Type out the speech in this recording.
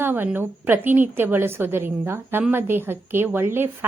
ಪ್ರತಿನಿತ್ಯ ಬಳಸೋದರಿಂದ ನಮ್ಮ ದೇಹಕ್ಕೆ ಒಳ್ಳೆ.